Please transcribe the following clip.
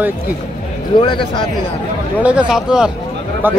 एक की? जोड़े के 7,000। जोड़े के 7,000।